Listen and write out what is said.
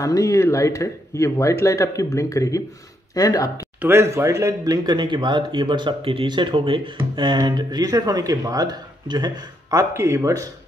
सामने ये लाइट है, ये वाइट लाइट आपकी ब्लिंक करेगी एंड आपकी तो guys white light blink करने के बाद ईयरबड्स आपके रीसेट हो गए एंड रीसेट होने के बाद जो है आपके ईयरबड्स।